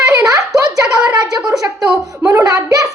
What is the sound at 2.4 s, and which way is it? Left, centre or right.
Speech, right.